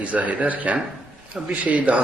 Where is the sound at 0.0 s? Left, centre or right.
Right.